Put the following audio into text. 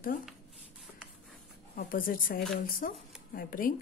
The opposite side also I bring.